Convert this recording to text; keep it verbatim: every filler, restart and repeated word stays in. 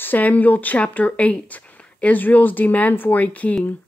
Samuel chapter eight, Israel's demand for a king.